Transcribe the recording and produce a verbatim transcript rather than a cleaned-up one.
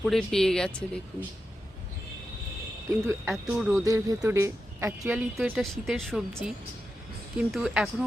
উপরে পেয়ে গেছে দেখুন। কিন্তু এত রোদের ভেতরে, অ্যাকচুয়ালি তো এটা শীতের সবজি, কিন্তু এখনও।